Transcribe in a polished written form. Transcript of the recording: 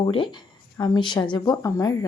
করে আমি সাজাবো আমার।